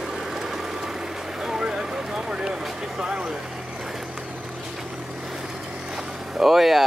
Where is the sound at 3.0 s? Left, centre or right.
Centre.